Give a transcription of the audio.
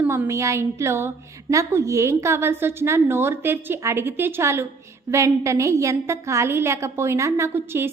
Mummy ఆ ఇంట్లో. నాకు ఏం కావాల్సి వచ్చినా నోరు తెరిచి అడిగితే చాలు, వెంటనే ఎంత ఖాళీ లేకపోయినా నాకు చేసి.